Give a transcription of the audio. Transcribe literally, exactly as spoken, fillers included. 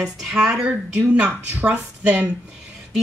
Tattered. Do not trust them.